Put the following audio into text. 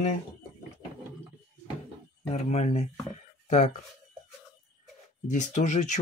Нормальный. Так. Здесь тоже.